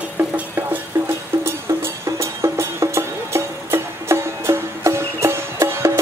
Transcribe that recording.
(no speech)